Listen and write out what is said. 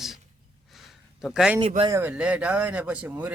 તો કઈ નહીં ભાઈ, હવે લેટ આવે ને પછી મુરે.